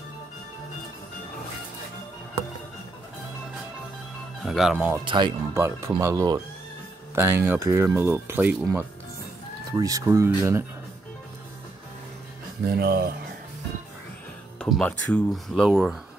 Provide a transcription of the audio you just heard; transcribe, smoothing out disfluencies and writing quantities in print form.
I got them all tight. I'm about to put my little thing up here, my little plate with my 3 screws in it. And then put my 2 lower